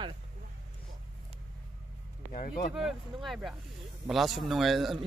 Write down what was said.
ꯌꯥꯔꯦꯀꯣ? YouTuber ꯑꯣꯏꯕꯁꯦ ꯅꯨꯡꯉꯥꯏꯕ꯭ꯔꯥ? ꯕꯂꯥ ꯁꯨꯝ ꯅꯨꯡꯉꯥꯏ꯫